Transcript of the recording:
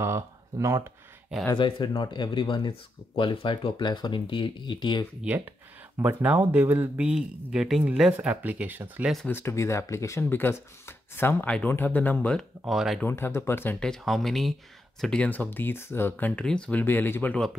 Not, as I said, not everyone is qualified to apply for eTA yet, but now they will be getting less applications, less visitor visa application, because some, I don't have the number or I don't have the percentage how many citizens of these countries will be eligible to apply.